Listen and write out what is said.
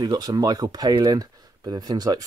We've got some Michael Palin, but then things like